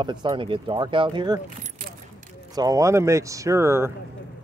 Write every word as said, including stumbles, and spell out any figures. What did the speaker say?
It's starting to get dark out here. So I want to make sure.